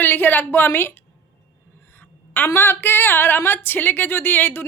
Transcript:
লিখে রাখবো আমি। আমাকে আর আমার ছেলেকে যদি এই দুনিয়া।